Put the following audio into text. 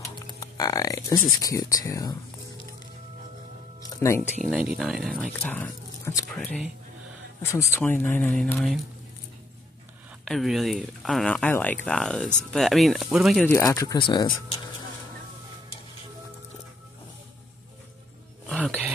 Alright, this is cute too. $19.99. I like that. That's pretty. This one's $29.99. I really, I don't know. I like those. But I mean, what am I going to do after Christmas? Okay.